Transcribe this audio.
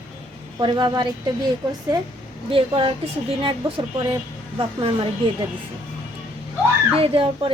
পরে বাবা আরেকটা বিয়ে করছে। বিয়ে করার কিছুদিন 1 বছর পরে বাপ মা আমার বিয়ে দিয়ে দিছে। বিয়ে দেওয়ার পরে।